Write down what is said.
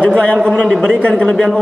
Juga yang kemudian diberikan kelebihan.